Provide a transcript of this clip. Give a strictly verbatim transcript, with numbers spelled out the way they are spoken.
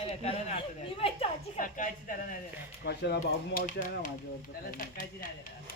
त्याला नाही आता द्यायचं. मी बाई चाची. सकाळची त्याला नाही देणार. कशाला? बाबू मावशी आहे ना माझ्यावर. त्याला सकाळची नाही देणार.